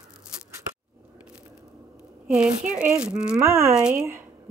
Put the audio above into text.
And here is my